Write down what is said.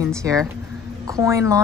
Here. Coin.